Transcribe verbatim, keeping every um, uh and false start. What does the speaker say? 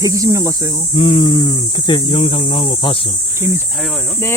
백이십 명 갔어요. 음, 그때 영상 나온 거 봤어. 재밌어요. 잘 봐요. 네.